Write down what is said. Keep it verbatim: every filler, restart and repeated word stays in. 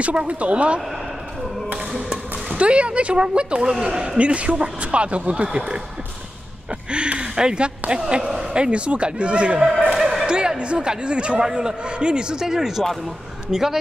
球拍会抖吗？对呀，那球拍不会抖了，你你的球拍抓的不对。哎，你看，哎哎哎，你是不是感觉是这个？对呀，你是不是感觉这个球拍就了？因为你是在这里抓的吗？你刚才。